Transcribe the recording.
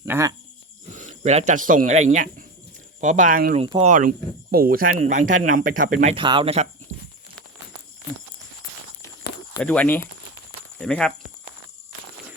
นะฮะ เวลาจัดส่งอะไรอย่างเงี้ย เพราะบางหลวงพ่อหลวงปู่ท่านบางท่านนำไปทำเป็นไม้เท้านะครับ แล้วดูอันนี้ เห็นไหมครับ